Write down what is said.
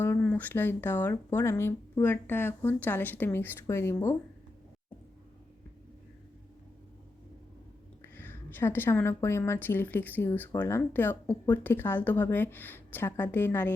মশলা দেওয়ার পর আমি পুরোটা এখন চালের সাথে মিক্সড করে দিব। সাথে সামান্য পরিমাণ chilli flakes use করলাম। তো উপর থেকে আলতোভাবে ছাঁকা দিয়ে নাড়িয়ে।